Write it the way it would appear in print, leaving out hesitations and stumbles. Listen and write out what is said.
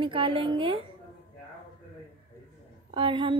निकालेंगे और हम।